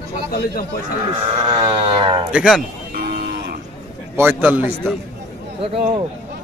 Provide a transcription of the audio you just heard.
এখান 45 দাম।